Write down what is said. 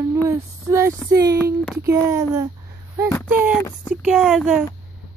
Let's sing together. Let's dance together.